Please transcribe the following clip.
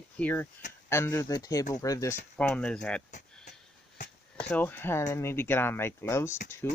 Here under the table where this phone is at. So, I need to get on my gloves too.